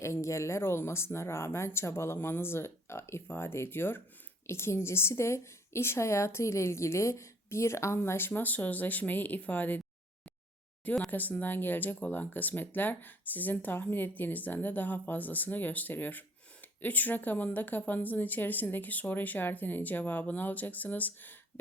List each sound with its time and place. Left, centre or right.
0.0 s speech: left
8.3 s speech: left
11.1 s speech: left